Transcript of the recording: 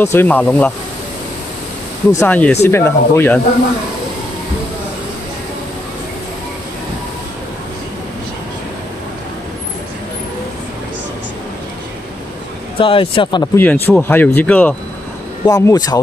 水马龙了，路上也是变得很多人。在下方的不远处还有一个万木草。